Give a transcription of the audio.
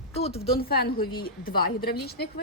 Тут в Донфенгові два гідравлічних.